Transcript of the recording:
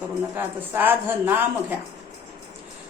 करू नका, तर साध नाम घ्या.